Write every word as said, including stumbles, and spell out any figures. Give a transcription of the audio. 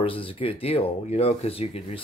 is a good deal, you know, because you could.